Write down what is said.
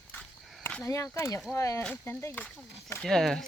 Los yog koj yuav ua cov ntej ces koj